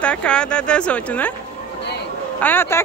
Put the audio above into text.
Atacado é 18, né? É. Aí até.